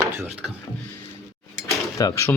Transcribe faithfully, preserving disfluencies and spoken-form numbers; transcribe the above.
Отвертками. Так, що.